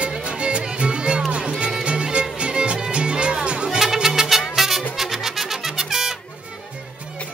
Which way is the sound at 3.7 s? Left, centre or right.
Centre.